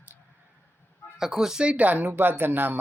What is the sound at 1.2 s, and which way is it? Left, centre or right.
Speech, centre.